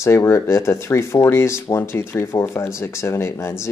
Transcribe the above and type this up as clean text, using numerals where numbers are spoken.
Say we're at the 340s, 1, 2, 3, 4, 5, 6, 7, 8, 9,